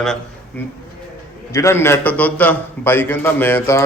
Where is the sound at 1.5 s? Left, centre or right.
Centre.